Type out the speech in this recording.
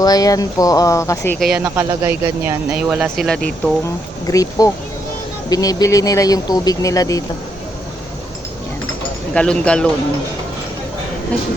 Ayan po, kasi kaya nakalagay ganyan ay wala sila ditong gripo. Binibili nila yung tubig nila dito. Ayan, galon-galon. Ay,